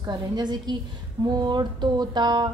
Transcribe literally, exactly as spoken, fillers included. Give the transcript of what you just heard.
कर रहे हैं, जैसे कि मोर, तोता।